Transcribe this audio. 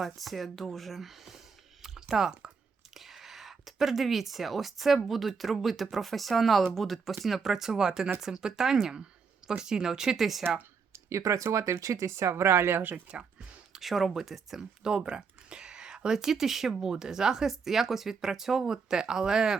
Ситуація дуже. Так. Тепер дивіться, ось це будуть робити професіонали, будуть постійно працювати над цим питанням, постійно вчитися і працювати, і вчитися в реаліях життя. Що робити з цим? Добре. Летіти ще буде. Захист якось відпрацьовувати, але.